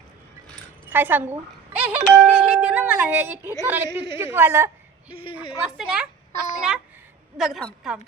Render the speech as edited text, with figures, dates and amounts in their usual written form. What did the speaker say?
काय सांगू? ए, हे हे हे दे ना मला. हे एक हे करायला पिक पिकवालं. वाजते का? वाजते का? जग, थांब थांब.